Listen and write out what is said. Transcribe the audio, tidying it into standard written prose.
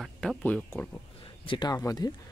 সারটা প্রয়োগ করব, যেটা আমাদের।